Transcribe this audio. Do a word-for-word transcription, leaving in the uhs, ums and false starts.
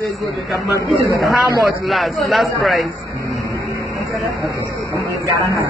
How much last? Last price?